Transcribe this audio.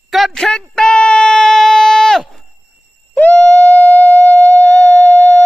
Kan thleng ta!